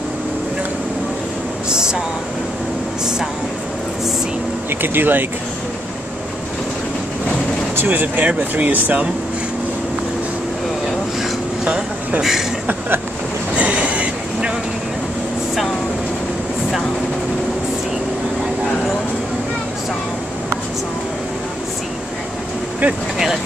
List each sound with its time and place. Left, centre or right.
1.7 s a sound: centre
4.6 s speech: right
7.7 s speech: right
11.6 s vehicle: right
12.2 s a man's voice: centre
13.6 s vehicle: right